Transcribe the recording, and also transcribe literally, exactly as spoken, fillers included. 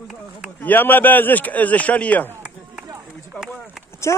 Il y a ma ben, ze chalier. Tiens.